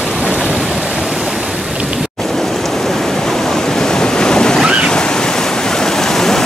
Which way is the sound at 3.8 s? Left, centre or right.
Centre.